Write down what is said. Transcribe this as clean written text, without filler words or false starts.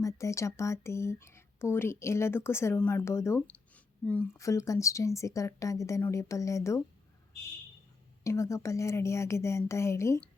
ಮತ್ತು ಚಪಾತಿ, ಪೂರಿ ಎಲ್ಲದಕ್ಕೂ ಸರ್ವ್ ಮಾಡ್ಬೋದು. ಫುಲ್ ಕನ್ಸಿಸ್ಟೆನ್ಸಿ ಕರೆಕ್ಟಾಗಿದೆ ನೋಡಿ ಪಲ್ಯದ್ದು. ಇವಾಗ ಪಲ್ಯ ರೆಡಿಯಾಗಿದೆ ಅಂತ ಹೇಳಿ.